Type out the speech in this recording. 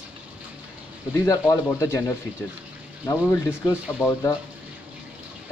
So these are all about the general features. Now we will discuss about the